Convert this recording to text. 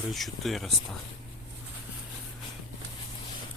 3400.